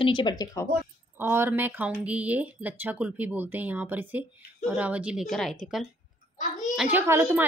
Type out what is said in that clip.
तो नीचे बैठ के खाओ। और मैं खाऊंगी ये लच्छा कुल्फी बोलते हैं यहाँ पर इसे, और रावत जी लेकर आए थे कल। अंशा खा लो तुम्हारे।